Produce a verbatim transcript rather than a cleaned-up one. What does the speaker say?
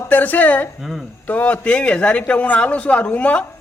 બોતેર છે. હમ. તો ત્રેવીસ હજાર રૂપિયા હું આલું છું આ રૂમમાં.